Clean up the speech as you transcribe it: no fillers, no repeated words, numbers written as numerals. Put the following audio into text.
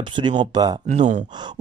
Absolument pas, non.